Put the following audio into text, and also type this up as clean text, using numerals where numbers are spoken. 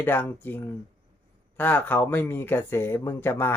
ดังจริง ถ้าเขาไม่มีกระแสมึงจะมา